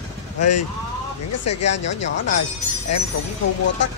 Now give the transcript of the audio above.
Thì những cái xe ga nhỏ nhỏ này em cũng thu mua tất.